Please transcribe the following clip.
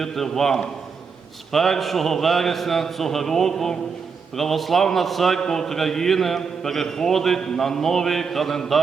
Вам. З 1 вересня цього року Православна Церква України переходить на новий календар.